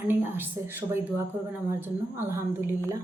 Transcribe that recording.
Earning আসছে। সবাই দোয়া করবেন আমার জন্য। আলহামদুলিল্লাহ।